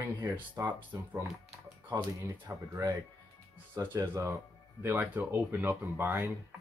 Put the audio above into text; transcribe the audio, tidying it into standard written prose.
Here stops them from causing any type of drag, such as they like to open up and bind.